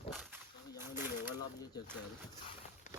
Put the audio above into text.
ยังไม่รู้เลยว่ารอบนี้จะเจอแกหรือเปล่า